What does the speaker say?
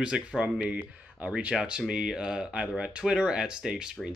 Music from me, reach out to me either at Twitter at StageScreen.